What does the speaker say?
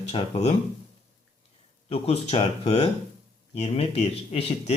Çarpalım. 9 çarpı 21 eşittir.